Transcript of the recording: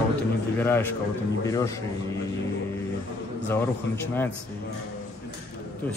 Кого-то не добираешь, кого-то не берешь, и заваруха начинается. То есть.